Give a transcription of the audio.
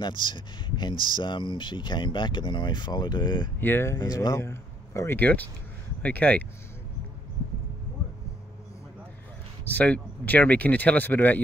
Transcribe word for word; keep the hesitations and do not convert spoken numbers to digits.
That's hence um, she came back, and then I followed her as yeah, yeah, well. Yeah. Very good. Okay. So, Jeremy, can you tell us a bit about